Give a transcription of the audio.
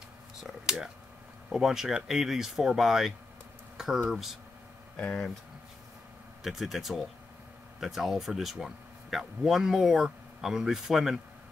So yeah, whole bunch. I got 8 of these 4x curves, and that's it. That's all. That's all for this one. I got one more. I'm going to be flimming.